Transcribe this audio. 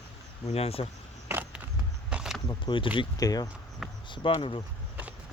문양석 한번 보여드릴게요. 수반으로.